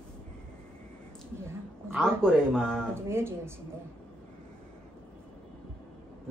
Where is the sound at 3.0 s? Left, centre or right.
Centre.